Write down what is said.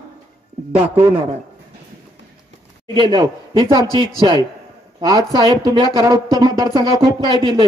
दाखवणार आहे. गेल्यावर हीच आमची इच्छा आहे. आज साहेब, तुम्ही या कराड उत्तर मतदारसंघात खूप काय दिलंय.